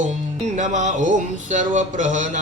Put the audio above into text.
नमः। ॐ सर्वप्रहना।